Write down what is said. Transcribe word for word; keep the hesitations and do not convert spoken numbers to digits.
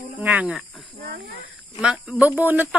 Nga nga. Ma- bubunot pa.